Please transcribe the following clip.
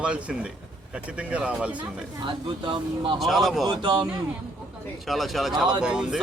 రావాల్సిందే, ఖచ్చితంగా రావాల్సిందే. అద్భుతం, చాలా బాగుంది. చాలా చాలా చాలా బాగుంది.